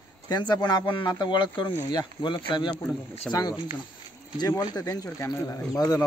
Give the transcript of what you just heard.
त्यांचा पण आपण आता ओळख करून घेऊ. या गोलब साहेब, या पुढे सांगा तुमचं नाव. जे बोलतं त्यांच्यावर कॅमेरा. माझं नाव.